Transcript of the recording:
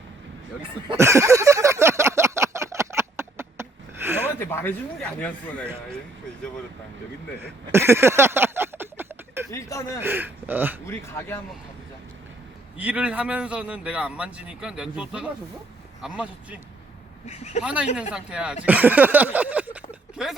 여기 있어. 형한테 말해주는 게 아니었어. 내가 핸드폰 잊어버렸다는 거. 여기 있네. 일단은 우리 가게 한번 가보자. 일을 하면서는 내가 안 만지니까 내 또 술 마셨어? 안 마셨지. 화나 있는 상태야 지금. 계속.